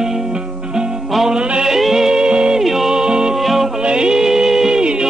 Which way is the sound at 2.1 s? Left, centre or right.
Right.